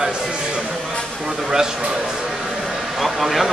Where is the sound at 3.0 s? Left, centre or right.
Centre.